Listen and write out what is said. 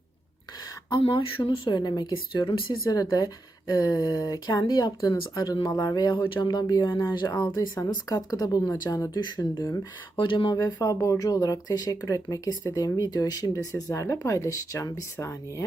Ama şunu söylemek istiyorum. Sizlere de kendi yaptığınız arınmalar veya hocamdan biyoenerji aldıysanız katkıda bulunacağını düşündüğüm, hocama vefa borcu olarak teşekkür etmek istediğim videoyu şimdi sizlerle paylaşacağım. Bir saniye.